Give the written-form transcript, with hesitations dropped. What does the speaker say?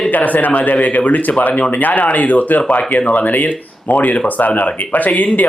കരസേന മേധാവിയൊക്കെ വിളിച്ച് പറഞ്ഞുകൊണ്ട് ഞാനാണ് ഇത് ഒത്തീർപ്പാക്കിയെന്നുള്ള നിലയിൽ മോഡി ഒരു പ്രസ്താവന ഇറക്കി. പക്ഷേ ഇന്ത്യ